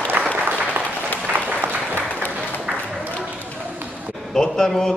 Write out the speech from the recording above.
너 따로.